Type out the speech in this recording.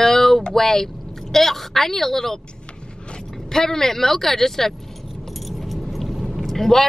No way. Ugh, I need a little peppermint mocha just to wash.